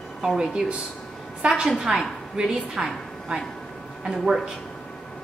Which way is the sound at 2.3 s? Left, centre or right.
Centre.